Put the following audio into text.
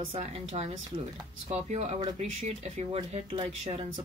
And time is fluid. Scorpio, I would appreciate if you would hit like, share and subscribe.